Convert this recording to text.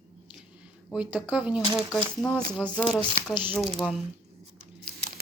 Ой, така в нього якась назва, зараз скажу вам.